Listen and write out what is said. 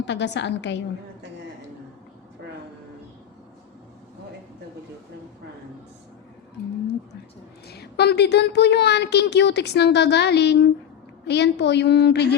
Taga saan kayo? Mga taga, ano, from OFW, from France. Ma'am, di doon po yung aking cutex nang gagaling. Ayan po, yung